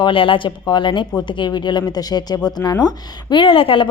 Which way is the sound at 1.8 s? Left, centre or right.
Left.